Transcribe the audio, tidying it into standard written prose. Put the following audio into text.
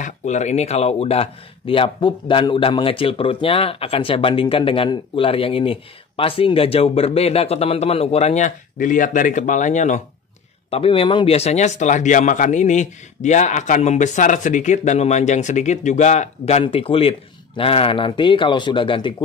Ular ini kalau udah dia pup dan udah mengecil perutnya, akan saya bandingkan dengan ular yang ini. Pasti nggak jauh berbeda kok teman-teman ukurannya, dilihat dari kepalanya noh. Tapi memang biasanya setelah dia makan ini, dia akan membesar sedikit dan memanjang sedikit, juga ganti kulit. Nah, nanti kalau sudah ganti kulit,